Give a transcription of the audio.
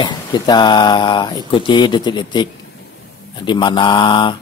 Kita ikuti detik-detik di mana.